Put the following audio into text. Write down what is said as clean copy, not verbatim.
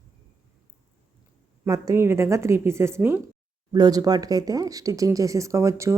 మొత్తం ఈ విధంగా 3 పీసెస్ని బ్లౌజ్ పార్ట్కి అయితే స్టిచ్చింగ్ చేసేసుకోవచ్చు.